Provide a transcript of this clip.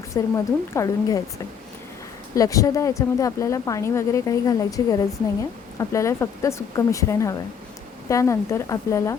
मिक्सरमधून काढून घ्यायचं आहे. लक्ष द्या, याच्यामध्ये आपल्याला पाणी वगैरे काही घालायची गरज नाही आहे, आपल्याला फक्त सुक्कं मिश्रण हवं आहे. त्यानंतर आपल्याला.